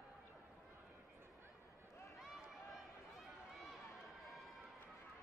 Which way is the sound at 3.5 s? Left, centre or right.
Centre.